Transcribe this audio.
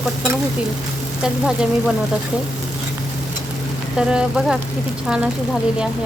पटकन होतील त्याच भाज्या मी बनवत असते. तर बघा किती छान अशी झालेली आहे.